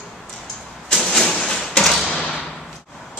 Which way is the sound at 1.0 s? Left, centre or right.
Centre.